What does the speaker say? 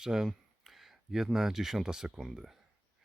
Jeszcze 1/10 sekundy.